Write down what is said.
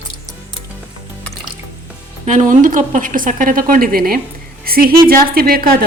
ನಾನು 1 ಕಪ್ಪಷ್ಟು ಸಕ್ಕರೆ ತಗೊಂಡಿದ್ದೇನೆ. ಸಿಹಿ ಜಾಸ್ತಿ ಬೇಕಾದವರು.